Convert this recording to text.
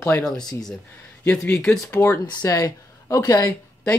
Play another season. You have to be a good sport and say, okay, thank